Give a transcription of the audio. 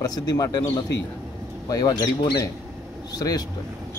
પ્રસિદ્ધિ માટેનો નથી, પણ એવા ગરીબોને શ્રેષ્ઠ.